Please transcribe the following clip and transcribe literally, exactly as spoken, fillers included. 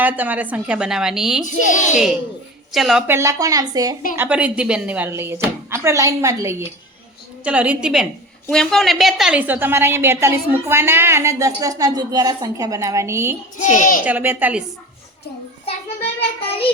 તમારે સંખ્યા બનાવવાની છે. ચલો, પહેલા કોણ આવશે? આપણે રિદ્ધિબેનની વાર લઈએ. ચલો, આપણે લાઈનમાં જ લઈએ. ચલો રિદ્ધિબેન, હું એમ કહું ને બેતાલીસ, તો તમારે અહીંયા બેતાલીસ મૂકવાના અને દસ દસના જૂથ દ્વારા સંખ્યા બનાવવાની છે. ચલો, બેતાલીસ. નંબર બેતાલીસ.